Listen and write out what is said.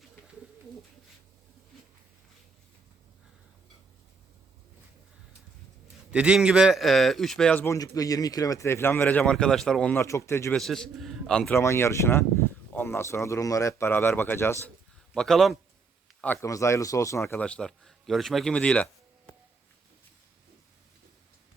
Dediğim gibi 3 beyaz boncuklu 20 kilometre falan vereceğim arkadaşlar. Onlar çok tecrübesiz antrenman yarışına. Ondan sonra durumlara hep beraber bakacağız. Bakalım. Hakkımızda hayırlısı olsun arkadaşlar. Görüşmek ümidiyle.